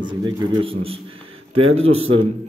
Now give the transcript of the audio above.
izniyle görüyorsunuz. Değerli dostlarım,